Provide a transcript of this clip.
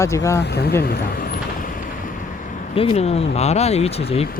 까지가 경계입니다. 여기는 마을 안에 위치해 있고.